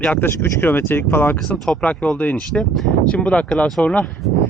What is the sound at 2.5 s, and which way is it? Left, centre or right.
Speech, centre.